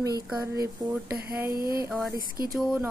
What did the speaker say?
Maker report है ये, और इसकी जो।